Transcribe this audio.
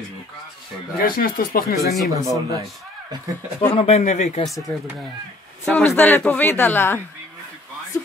Tako da Drugače nas to sploh ne zanima, To je Super Bowl samo pač night. sploh noben ne ve, kaj se tule dogaja. Saj bom zdajle povedala.